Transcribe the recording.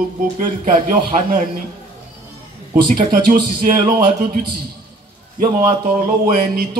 Gbogbo credit card ọ̀há náà ni kò sí kankan tí ó ṣiṣẹ́. Ọlọ́run adójútì yóò máa wá tọrọ lọ́wọ́ ẹni tó.